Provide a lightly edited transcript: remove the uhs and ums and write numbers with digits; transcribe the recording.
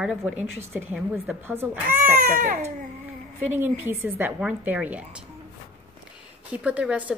Part of what interested him was the puzzle aspect of it, fitting in pieces that weren't there yet. He put the rest of